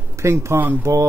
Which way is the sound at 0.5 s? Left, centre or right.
Right.